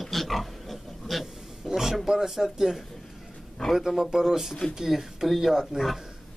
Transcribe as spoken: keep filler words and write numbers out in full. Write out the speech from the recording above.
В общем, поросятки в этом опоросе такие приятные.